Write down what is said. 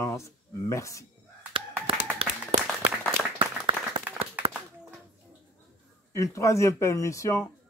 Merci. Une troisième permission.